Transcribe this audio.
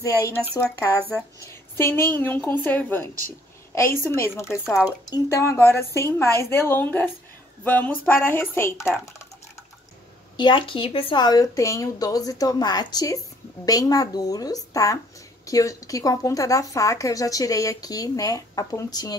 Aí na sua casa, sem nenhum conservante. É isso mesmo, pessoal. Então, agora, sem mais delongas, vamos para a receita. E aqui, pessoal, eu tenho 12 tomates bem maduros, tá? Que com a ponta da faca eu já tirei aqui, né, a pontinha.